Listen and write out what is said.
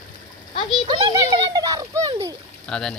ബാക്കി ഇത് കണ്ട് കണ്ട് കറുപ്പുണ്ട്. അതന്നെ.